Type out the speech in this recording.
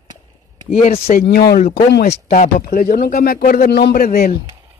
Y el Señor, ¿cómo está, papá? Yo nunca me acuerdo el nombre de él.